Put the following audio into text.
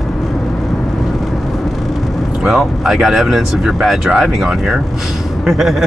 Well, I got evidence of your bad driving on here.